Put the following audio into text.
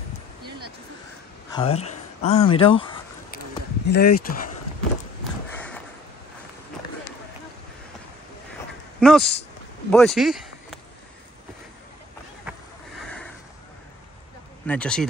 A ver. Ah, mirá vos. Ni la había visto. No, ¿vos decís? Una chocita.